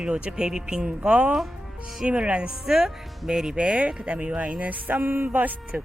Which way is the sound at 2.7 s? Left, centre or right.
Centre.